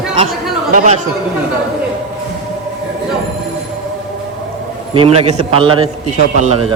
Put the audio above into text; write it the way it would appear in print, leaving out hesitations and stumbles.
বাবা আসো। মিমরা গেছে পার্লারে, তিশাও পার্লারে যাবে।